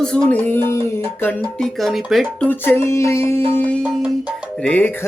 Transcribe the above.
నీ కంటి కనిపెట్టు చెల్లి. రేఖ.